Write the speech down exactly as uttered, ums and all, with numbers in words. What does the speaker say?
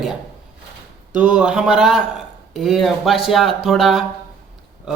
गया. तो हमारा ये भाषा थोड़ा.